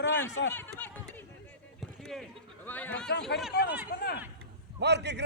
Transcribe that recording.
Граємо, Саша. Гравцям Харитонов, спина. Марк.